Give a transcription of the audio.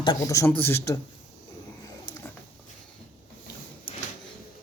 কত শান্তশিষ্ট।